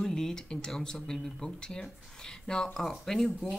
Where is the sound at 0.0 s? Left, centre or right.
Centre.